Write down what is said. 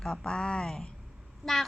ต่อไป ดา